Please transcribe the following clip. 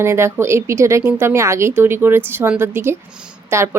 এখানে দেখো এই পিঠেটা কিন্তু আমি আগেই তৈরি করেছি সন্ধ্যার দিকে। তারপর।